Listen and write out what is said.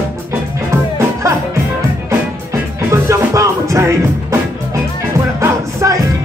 Ha. But jump on the train when I'm out of sight.